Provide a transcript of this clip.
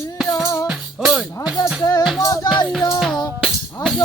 ভাবেতে মজাইয়া। আজ।